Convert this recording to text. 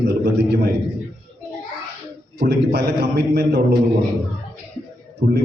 നിർബന്ധിക്കുമായിരുന്നു. പുള്ളിക്ക് പല കമ്മിറ്റ്മെന്റ് ഉള്ളതുകൊണ്ട് പുള്ളി.